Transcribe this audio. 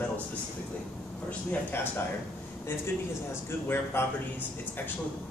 Metal specifically. First, we have cast iron, and it's good because it has good wear properties, it's excellent.